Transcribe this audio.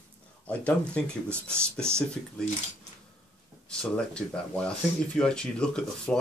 I don't think it was specifically selected that way. I think if you actually look at the fly